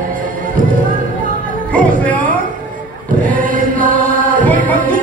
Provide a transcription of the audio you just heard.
Cross le a. Voi khat.